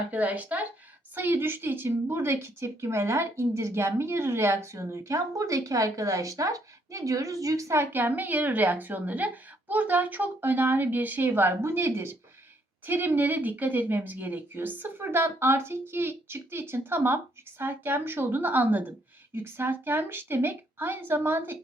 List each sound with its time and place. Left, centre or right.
0.1 s a woman's voice: centre